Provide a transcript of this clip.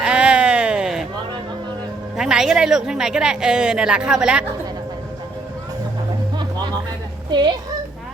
เออ ทางไหนก็ได้ลูกทางไหนก็ได้เออเนี่ยแหละเข้าไปแล้ว สี